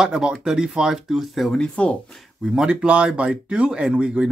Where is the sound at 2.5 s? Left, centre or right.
Centre.